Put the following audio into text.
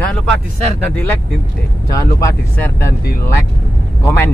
Jangan lupa di share dan di like, jangan lupa di share dan di like, komen.